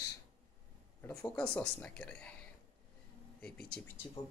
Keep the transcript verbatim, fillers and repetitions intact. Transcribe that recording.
এটা ফোকাস হস না কেরে, এই পিছি পিছি।